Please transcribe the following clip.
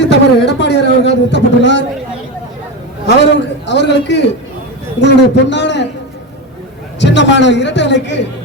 தவறு எடப்பாடியார் அவர்கள் நிறுத்தப்பட்டுள்ளார். அவர்களுக்கு உங்களுடைய பொன்னான சின்னமான இரட்டை இலைக்கு.